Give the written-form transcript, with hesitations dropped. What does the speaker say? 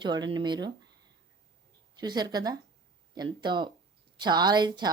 చూడండి మీరు. చూసారు కదా, ఎంతో చాలా.